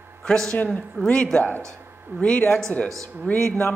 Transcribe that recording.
Christian, read that. Read Exodus. Read Numbers.